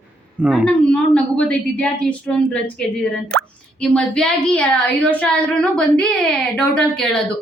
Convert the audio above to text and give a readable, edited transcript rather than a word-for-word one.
ನಂಗೆ ನೋಡ್ ನಗು ಬತ್ತೈತಿ, ಇದ್ಯಾಕೆ ಇಷ್ಟೊಂದು ರೊಚ್ಚಿಗೆದ್ದಿದಾರೆ ಅಂತ. ಈ ಮದ್ವೆ ಆಗಿ 5 ವರ್ಷ ಆದ್ರೂನು ಬಂದು ಡೌಟಲ್ಲಿ ಕೇಳೋದು.